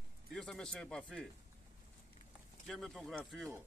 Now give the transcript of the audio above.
Ήρθαμε σε επαφή και με το γραφείο.